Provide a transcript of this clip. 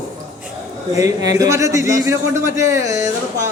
ഇത് മറ്റേ ദിലീപിനെ കൊണ്ട് മറ്റേ ഏതാണ്?